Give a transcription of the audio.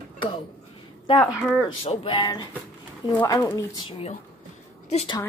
Go. That hurt so bad. You know what? I don't need cereal. This time.